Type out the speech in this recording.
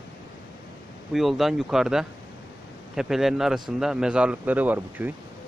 Bu yoldan yukarıda tepelerin arasında mezarlıkları var bu köyün.